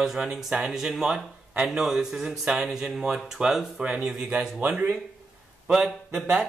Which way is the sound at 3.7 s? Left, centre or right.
Right.